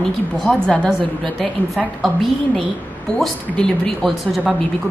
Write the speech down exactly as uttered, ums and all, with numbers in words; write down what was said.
की बहुत ज़्यादा ज़रूरत है। इनफैक्ट अभी ही नहीं, post delivery also जब आप बेबी को।